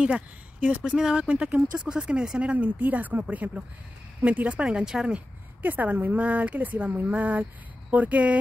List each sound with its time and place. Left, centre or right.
0.0 s speech: centre
4.6 s speech: centre
5.1 s speech: right